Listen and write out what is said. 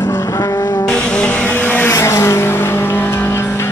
(no speech)